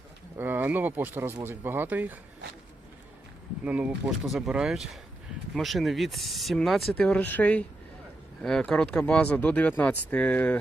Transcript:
Нова пошта розвозить багато їх. На нову пошту забирають. Машини від 17 грошей, коротка база, до 19.